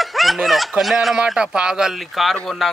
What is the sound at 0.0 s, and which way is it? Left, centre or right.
Speech, centre.